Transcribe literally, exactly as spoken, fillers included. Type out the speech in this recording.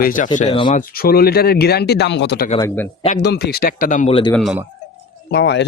হিসাব শেষ। মামা ষোলো লিটারের গ্যারান্টি, দাম কত টাকা রাখবেন? একদম ফিক্সড একটা দাম বলে দিবেন মামা। মামা।